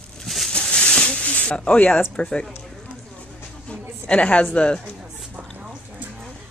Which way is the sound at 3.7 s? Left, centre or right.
Left.